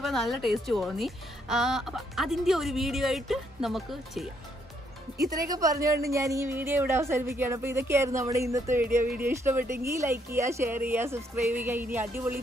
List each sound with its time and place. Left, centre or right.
0.0 s a woman's voice: centre
5.5 s speech: centre
9.0 s speech: right
9.3 s speech: centre